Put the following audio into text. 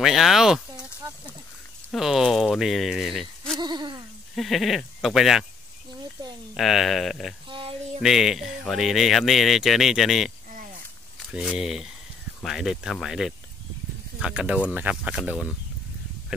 ไม่เอา เจอครับ โอ้นี่นี่นี่นี่ ตกเป็นยัง ยังไม่เป็น เออ แฮร์รี่ นี่พอดีนี่ครับนี่นี่เจอนี่เจอนี่ อะไรอ่ะ นี่หมายเด็ดครับหมายเด็ด ผักกระโดนนะครับ ผักกระโดน